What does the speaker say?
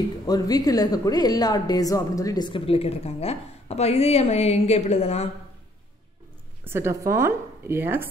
ஒரு வீக்கில் இருக்கக்கூடிய எல்லா டேஸும் அப்படின்னு சொல்லி டிஸ்கிரிப்டில் கேட்டிருக்காங்க. அப்போ இதே நம்ம எங்கே எப்படி எழுதலாம்? Set of all x.